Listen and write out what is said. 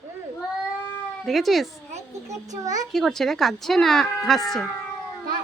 দেখেছিস? কি করছে রে, কাঁদছে না হাসছে?